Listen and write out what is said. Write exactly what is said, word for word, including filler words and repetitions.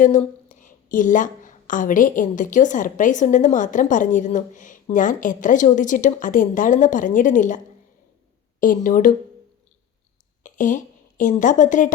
ഒന്നും ഇല്ല, അവിടെ എന്തൊക്കെയോ സർപ്രൈസ് ഉണ്ടെന്ന് മാത്രം പറഞ്ഞിരുന്നു. ഞാൻ എത്ര ചോദിച്ചിട്ടും അതെന്താണെന്ന് പറഞ്ഞിരുന്നില്ല എന്നോടും. ഏ, എന്താ ഭദ്രേട്ട?